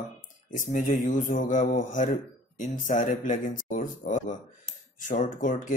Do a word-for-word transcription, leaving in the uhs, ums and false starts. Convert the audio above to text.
इसमें जो यूज़ होगा वो हर इन सारे प्लगइन सोर्स और शॉर्ट कोड के।